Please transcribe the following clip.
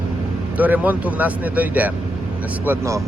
До ремонту в нас не дойде складного.